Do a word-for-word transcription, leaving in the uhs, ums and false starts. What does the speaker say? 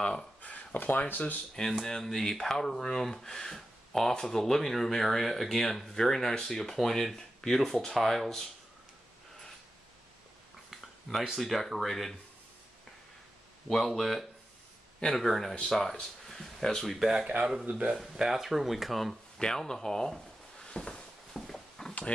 uh, appliances, and then the powder room off of the living room area, again, very nicely appointed, beautiful tiles, nicely decorated, well lit, and a very nice size. As we back out of the bathroom, we come down the hall.